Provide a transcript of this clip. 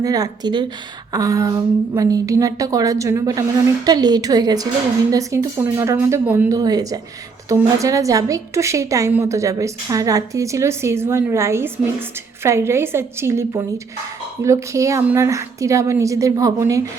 রাত্রিরের মানে ডিনারটা করার জন্য, বাট আমাদের অনেকটা লেট হয়ে গেছিলো। গোবিন্দাস কিন্তু 8:45টার মধ্যে বন্ধ হয়ে যায়। তো তোমরা যারা যাবে একটু সেই টাইম মতো যাবে। আর রাত্রিরে ছিল Schezwan rice, mixed fried rice আর চিলি পনির। এগুলো খেয়ে আমরা রাত্রিরে আবার নিজেদের ভবনে।